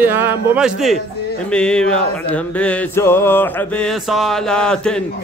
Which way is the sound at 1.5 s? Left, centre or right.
Centre.